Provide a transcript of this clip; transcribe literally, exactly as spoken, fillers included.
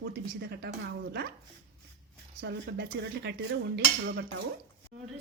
ಪೂರ್ತಿ ಬಿಸಿದ ಕಟ್ಟೋಕೆ ಆಗೋದಿಲ್ಲ. ಸ್ವಲ್ಪ ಬೆಚ್ಚಗಿರಟ್ಲೆ ಕಟ್ಟಿದ್ರೆ ಉಂಡೆ ಚಲೋ ಬರ್ತಾವೆ ನೋಡಿರಿ.